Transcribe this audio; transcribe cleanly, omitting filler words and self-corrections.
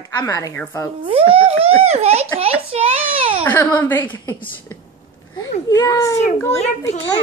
I'm out of here, folks. Woohoo! Vacation! I'm on vacation. Oh my gosh, I'm going on vacation.